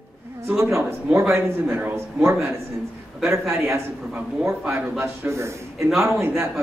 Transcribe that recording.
So look at all this, more vitamins and minerals, more medicines, a better fatty acid profile, more fiber, less sugar. And not only that, but